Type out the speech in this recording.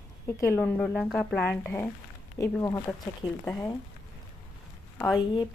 ये कैलेंडुला का प्लांट है, ये भी बहुत अच्छा खिलता है। और ये।